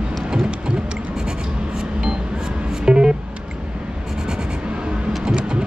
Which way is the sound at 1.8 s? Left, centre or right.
Centre.